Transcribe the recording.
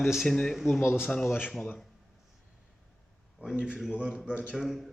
Seni bulmalı, sana ulaşmalı? Hangi firmalar derken?